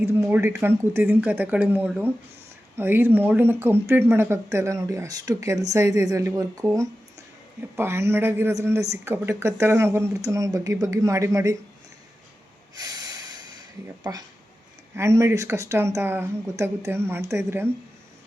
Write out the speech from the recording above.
ಇದು ಮೋಲ್ಡ್ ಇಟ್ಕೊಂಡು ಕೂತಿದ್ದೀನಿ, ಕಥಕ್ಕಳಿ ಮೋಲ್ಡು. 5 ಮೋಲ್ಡನ್ನು ಕಂಪ್ಲೀಟ್ ಮಾಡೋಕ್ಕಾಗ್ತಾಯಿಲ್ಲ ನೋಡಿ, ಅಷ್ಟು ಕೆಲಸ ಇದೆ ಇದರಲ್ಲಿ ವರ್ಕು. ಯಪ್ಪ, ಹ್ಯಾಂಡ್ಮೇಡಾಗಿರೋದ್ರಿಂದ ಸಿಕ್ಕಾಪಟ್ಟೆ ಕತ್ತೆಲ್ಲ ನೋವು ಬಂದ್ಬಿಡ್ತು ನಂಗೆ ಬಗ್ಗಿ ಬಗ್ಗಿ ಮಾಡಿ ಮಾಡಿ. ಯಪ್ಪ, ಹ್ಯಾಂಡ್ಮೇಡ್ ಎಷ್ಟು ಕಷ್ಟ ಅಂತ ಗೊತ್ತಾಗುತ್ತೆ ಮಾಡ್ತಾಯಿದ್ರೆ.